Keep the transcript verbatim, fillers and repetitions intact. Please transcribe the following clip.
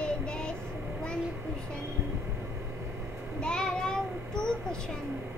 There's one cushion. There are two cushions.